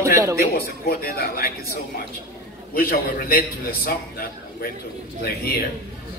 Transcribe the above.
There was a quote there that I like it so much, which I will relate to the song that I'm going to play here.